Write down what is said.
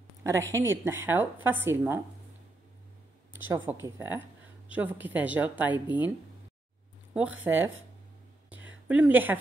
رايحين يتنحاو facilement. شوفوا كيفاه جاو طايبين وخفاف. والمليحه.